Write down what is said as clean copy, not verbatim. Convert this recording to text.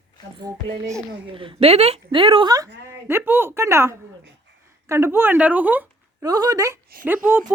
ദേ ദേ ദേ റൂഹ, ദേ പൂ കണ്ടോ? കണ്ടോ പൂ കണ്ടോ? റൂഹു, റൂഹു, ദേ ദേ പൂ.